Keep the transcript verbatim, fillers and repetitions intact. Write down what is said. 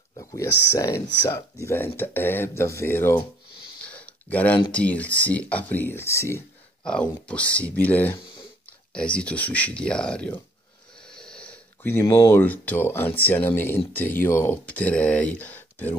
La cui assenza diventa, è davvero garantirsi, aprirsi a un possibile esito suicidiario. Quindi molto anzianamente io opterei per